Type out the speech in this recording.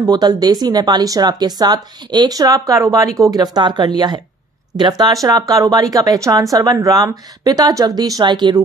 बोतल देसी नेपाली शराब के साथ एक शराब कारोबारी को गिरफ्तार कर लिया है। गिरफ्तार शराब कारोबारी का पहचान सरवन राम पिता जगदीश राय के रूप।